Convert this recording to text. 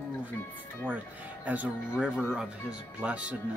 Moving forth as a river of His blessedness.